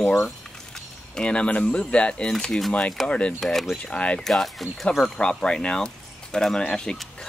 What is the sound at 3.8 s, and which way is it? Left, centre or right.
Speech, left.